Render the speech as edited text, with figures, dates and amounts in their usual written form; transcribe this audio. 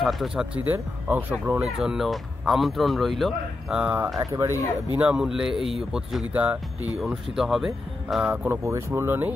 ছাত্রছাত্রীদের অংশগ্রহণের জন্য আমন্ত্রণ রইল। একেবারেই বিনামূল্যে এই প্রতিযোগিতাটি অনুষ্ঠিত হবে, কোনো প্রবেশ মূল্য নেই।